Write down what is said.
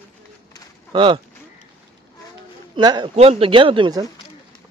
हां, नाही कोण घ्या ना तुम्ही, चल.